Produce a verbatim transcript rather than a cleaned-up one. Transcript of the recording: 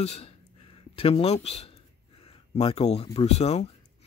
Tim Lopes, Michael Brousseau,